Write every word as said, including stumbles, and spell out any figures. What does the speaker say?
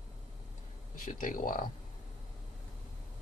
This should take a while.